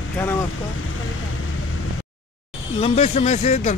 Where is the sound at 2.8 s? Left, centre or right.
Left.